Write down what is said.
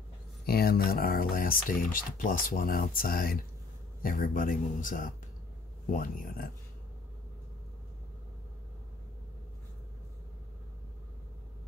And then our last stage, the +1 outside, everybody moves up 1 unit.